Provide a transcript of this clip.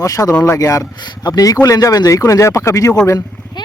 অসাধারণ লাগে। আর আপনি ইকোলেন যাবেন, যে ইকোলেন যায় পাক্কা ভিডিও করবেন।